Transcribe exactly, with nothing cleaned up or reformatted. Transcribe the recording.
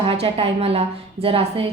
चहाच्या टायमाला जर असे.